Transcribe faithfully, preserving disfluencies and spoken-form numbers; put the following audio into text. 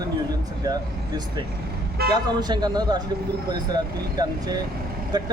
नियोजन सध्या दिसतंय. त्याच अनुषंगानं राष्ट्रीय बुद्रुक परिसरातील त्यांचे कट्टर.